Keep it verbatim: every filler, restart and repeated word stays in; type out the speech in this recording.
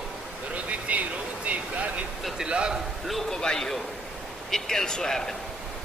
Roditi, Rauti, Nitya Tilak, Lokavaiho. It can so happen.